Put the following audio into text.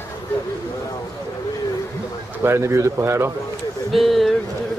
Vad är det ni bjuder på här då? Vi bjuder